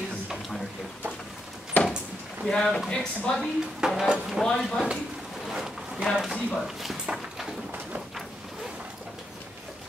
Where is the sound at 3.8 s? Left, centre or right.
Centre.